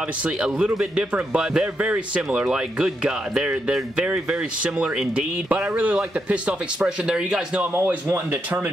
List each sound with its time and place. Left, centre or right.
0.2 s speech: centre
7.7 s speech: right